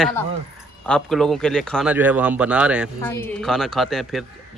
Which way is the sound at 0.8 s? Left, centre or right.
Centre.